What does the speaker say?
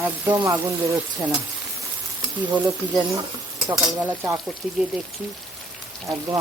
একদম আগুন বেরোচ্ছে না, কি হলো কি জানি। সকালবেলা চা করতে গিয়ে দেখছি একদম।